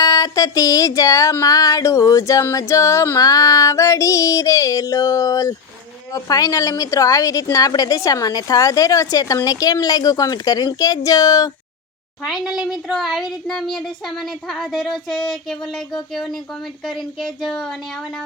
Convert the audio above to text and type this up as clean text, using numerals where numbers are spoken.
હાથથી જમાડું, જમજો માવડી રે લોલ. ફાઇનલી મિત્રો, આવી રીતના આપણે દશામાને થાળ ધર્યો છે. તમને કેમ લાગ્યું કોમેન્ટ કરીને કહેજો. ફાઇનલી મિત્રો, આવી રીતના મેં દશામાને થાળ ધર્યો છે. કેવો લાગ્યો કેવો નહીં કોમેન્ટ કરીને કહેજો અને આવા નવા.